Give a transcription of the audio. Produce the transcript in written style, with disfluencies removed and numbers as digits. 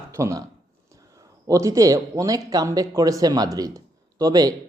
না। অতীতে অনেক কামব্যাক করেছে মাদ্রিদ, তবে।